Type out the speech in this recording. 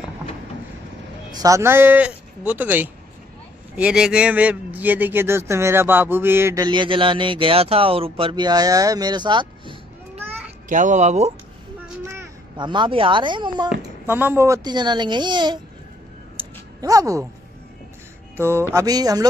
साधना ये बुत गई। ये देखिए दोस्तों, मेरा बाबू भी डलिया जलाने गया था और ऊपर भी आया है मेरे साथ। क्या हुआ बाबू? मम्मा भी आ रहे हैं। मम्मा मोमबत्ती जलाने गई है बाबू। तो अभी हम लोग।